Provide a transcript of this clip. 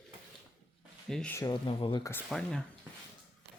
І ще одна велика спальня.